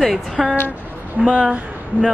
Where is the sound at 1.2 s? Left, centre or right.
Right.